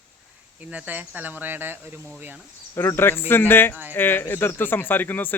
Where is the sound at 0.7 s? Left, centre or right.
Right.